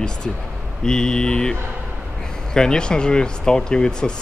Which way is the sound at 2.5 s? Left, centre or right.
Centre.